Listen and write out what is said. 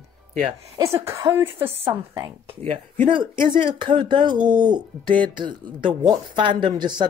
Yeah. It's a code for something. Yeah. You know, is it a code though, or did the What fandom just